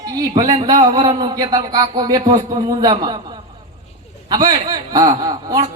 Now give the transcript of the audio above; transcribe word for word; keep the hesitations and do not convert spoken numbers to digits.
ઈ ભલે ને દહ વરસનું કે તારો કાકો બેઠો છે તું મુંજામાં. હા ભાઈ. હા. કોણ?